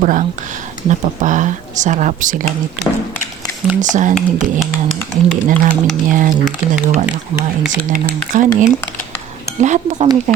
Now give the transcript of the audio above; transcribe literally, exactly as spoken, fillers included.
Napapasarap sila nito. Minsan, hindi, yan, hindi na namin yan ginagawa na kumain sila ng kanin. Lahat na kami.